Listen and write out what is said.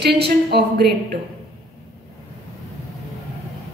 Extension of great toe.